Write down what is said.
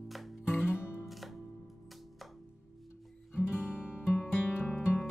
(no speech)